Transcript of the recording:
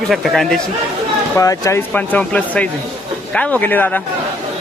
बघू शकता कांद्याची 40-55 प्लस साईज आहे. काय भाव गेले दादा?